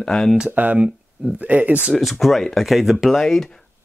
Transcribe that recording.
And it's great, okay? The blade,